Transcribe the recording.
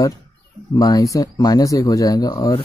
-1 हो जाएगा और